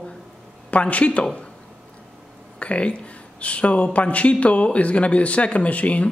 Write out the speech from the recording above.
Panchito. Okay, so Panchito is going to be the second machine.